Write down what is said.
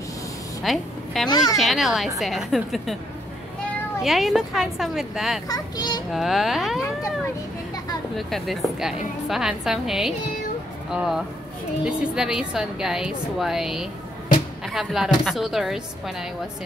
Ay, family channel, I said. Yeah, you look handsome with that. Cookie. Ah, look at this guy. So handsome, hey? Oh, this is the reason, guys, why I have a lot of suitors when I was